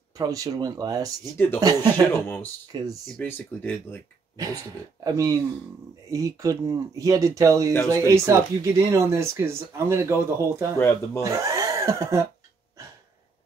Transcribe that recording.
Probably should have went last. He did the whole shit almost. Because he basically did like most of it. I mean, he couldn't. He had to tell you, he's like, Aesop, you get in on this because I'm gonna go the whole time. Grab the mic.